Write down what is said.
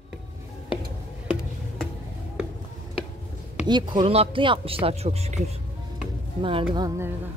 İyi korunaklı yapmışlar çok şükür. Merdivenleri de.